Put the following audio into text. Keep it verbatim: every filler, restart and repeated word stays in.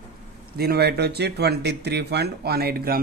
దీని వెయిట్ వచ్చి twenty three point one eight grams.